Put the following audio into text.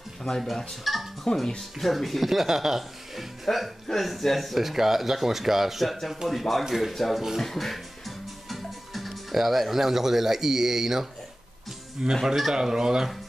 Fa male il braccio. Ma come miss? Cosa è successo? Giacomo è scarso. C'è un po' di bug, c'è comunque. E vabbè, non è un gioco della EA, no? Mi è partita la droga.